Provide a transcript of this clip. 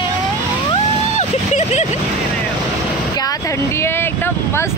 क्या ठंडी है, एकदम मस्त।